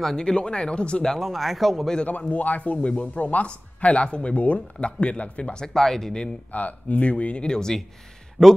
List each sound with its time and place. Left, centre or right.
0.0 s speech: centre
1.2 s speech: centre
2.0 s speech: left
5.7 s a man's voice: centre
6.2 s speech: left; by 7.8 s centre